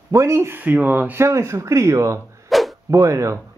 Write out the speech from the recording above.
Buenísimo, ya me suscribo. Bueno,